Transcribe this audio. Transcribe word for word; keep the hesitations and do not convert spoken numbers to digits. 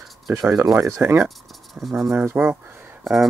to show you that light is hitting it, and around there as well. Um,